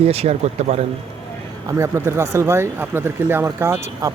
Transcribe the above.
নিয়ে শেয়ার করতে পারেন। আমি আপনাদের রাসেল ভাই, আপনাদেরকে নিয়ে আমার কাজ।